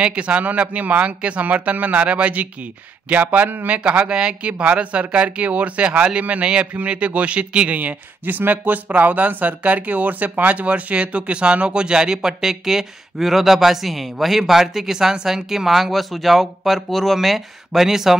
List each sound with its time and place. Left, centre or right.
0.0 s speech: right
3.7 s speech: right
7.8 s speech: right; by 18.1 s centre